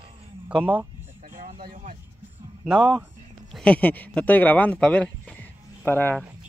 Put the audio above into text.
¿Cómo? ¿Está grabando a Yomar? No, no estoy grabando para ver, para.